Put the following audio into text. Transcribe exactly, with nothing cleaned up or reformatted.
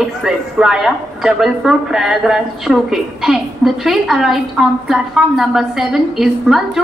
Express via Jabalpur Prayagraj Chheoki है। The train arrived on platform number seven is one two.